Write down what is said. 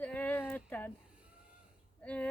Ten.